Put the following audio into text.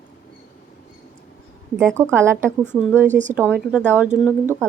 দেখো কালারটা খুব সুন্দর এসেছে, টমেটোটা দেওয়ার জন্য কিন্তু।